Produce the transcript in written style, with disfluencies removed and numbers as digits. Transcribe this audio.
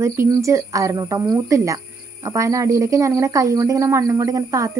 Pinch ആയിരുന്നു കേട്ടോ, മൂത്തില്ല. അപ്പോൾ അതിനടിയിലേക്ക് ഞാനിങ്ങനെ കൈ കൊണ്ട് ഇങ്ങനെ മണ്ണും കൊണ്ട് ഇങ്ങനെ താത്തി.